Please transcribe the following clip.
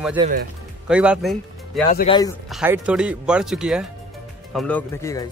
मजे में, कोई बात नहीं। यहाँ से गाइस हाइट थोड़ी बढ़ चुकी है हम लोग, देखिए गाइस।